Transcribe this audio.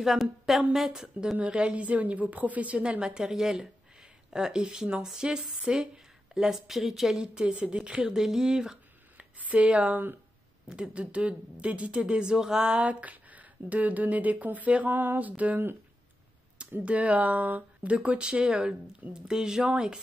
Qui va me permettre de me réaliser au niveau professionnel, matériel et financier, c'est la spiritualité, c'est d'écrire des livres, c'est d'éditer des oracles, de donner des conférences, de coacher des gens, etc.